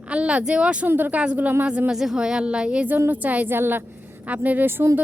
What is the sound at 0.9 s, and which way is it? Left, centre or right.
Speech, right.